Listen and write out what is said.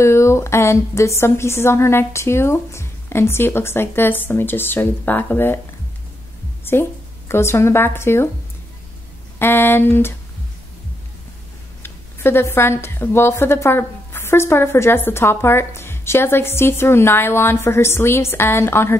Blue, and there's some pieces on her neck too. And see, it looks like this. Let me just show you the back of it. See? Goes from the back too. And for the front, well, for the first part of her dress, the top part, she has like see-through nylon for her sleeves and on her